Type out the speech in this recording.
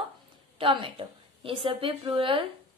tomato. ये सभी plural.